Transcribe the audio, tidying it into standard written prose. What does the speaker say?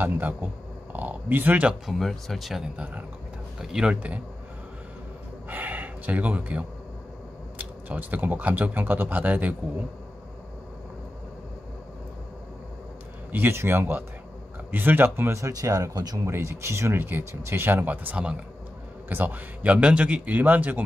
한다고 미술 작품을 설치해야 된다라는 겁니다. 그러니까 이럴 때, 자, 읽어볼게요. 자, 어찌됐건 뭐 감정평가도 받아야 되고 이게 중요한 것 같아요. 그러니까 미술 작품을 설치해야 하는 건축물의 이제 기준을 이렇게 지금 제시하는 것 같아요. 사망은. 그래서 연면적이 1만 제곱.